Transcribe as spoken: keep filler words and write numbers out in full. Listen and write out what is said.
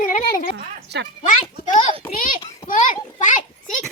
One, two, three, four, five, six.